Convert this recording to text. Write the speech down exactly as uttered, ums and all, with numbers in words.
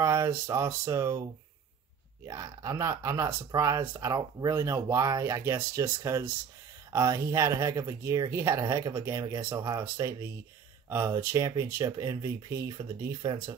Also, yeah, I'm not I'm not surprised. I don't really know why. I guess just 'cause uh, he had a heck of a year. He had a heck of a game against Ohio State, the uh, championship M V P for the defense.